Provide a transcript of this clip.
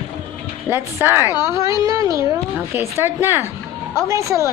Let's start. Oh, na niro. Okay, start na. Okay, so.